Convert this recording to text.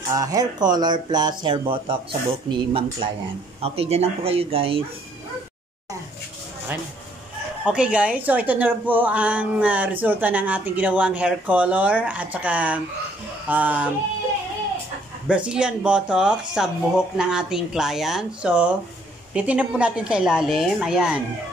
Hair color plus hair botox sa buhok ni Ma'am Client. Okay, dyan lang po kayo, guys. Okay na. Okay guys, so ito na po ang resulta ng ating ginawang hair color at saka Brazilian Botox sa buhok ng ating client. So, titingnan po natin sa ilalim. Ayan.